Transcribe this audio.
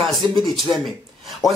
Asɛm bi de kyerɛ me.